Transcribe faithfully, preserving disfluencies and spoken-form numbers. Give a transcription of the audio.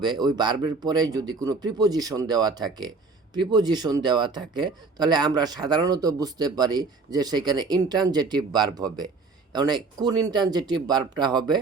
ওই ভার্বের পরে যদি কোনো প্রিপোজিশন দেওয়া থাকে প্রিপোজিশন দেওয়া থাকে তাহলে আমরা সাধারণত বুঝতে পারি যে সেখানে ইন্ট্রানজেটিভ ভার্ব হবে। মানে কোন ইন্ট্রানজেটিভ ভার্বটা হবে?